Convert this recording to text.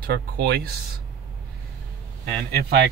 Turquoise. And if I